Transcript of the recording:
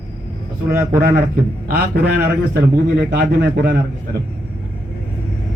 റസൂലുള്ളാഹി ഖുർആൻ ഇറക്കിയത്. ആ ഖുർആൻ ഇറങ്ങിയ സ്ഥലം, ഭൂമിയിലേക്ക് ആദ്യമായി ഖുർആൻ ഇറങ്ങിയ സ്ഥലം.